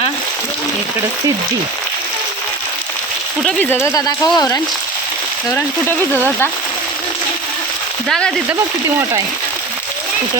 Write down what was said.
इकडं सिद्धी कुठं भिजत होता दाखव गौरांश. गौरांश कुठं भिजत होता? जा ना तिथं, बघ किती मोठा आहे कुठं.